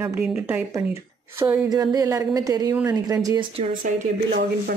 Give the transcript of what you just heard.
அப்படின்ட்டு டைப் பண்ணியிருக்கோம். ஸோ இது வந்து எல்லாருக்குமே தெரியும்னு நினைக்கிறேன், ஜிஎஸ்டியோட சைட் எப்படி லாகின்.